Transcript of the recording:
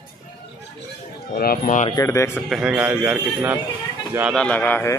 और आप मार्केट देख सकते हैं गाइस यार कितना ज़्यादा लगा है।